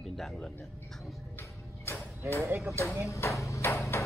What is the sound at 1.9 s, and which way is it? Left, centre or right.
Music, left.